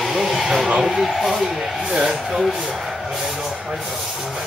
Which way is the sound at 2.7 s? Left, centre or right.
Centre.